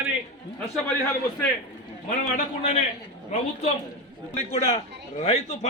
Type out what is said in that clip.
నష్టపరిహారం వస్తే మనం అడగకుండానే ప్రభుత్వం కూడా రైతు.